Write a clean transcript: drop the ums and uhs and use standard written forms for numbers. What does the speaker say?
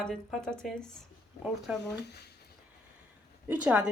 Adet patates orta boy. 3 adet.